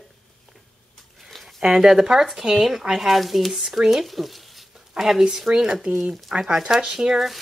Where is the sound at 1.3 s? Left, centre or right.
Centre.